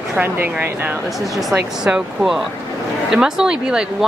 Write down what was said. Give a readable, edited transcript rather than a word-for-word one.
Trending right now. This is just like so cool. It must only be like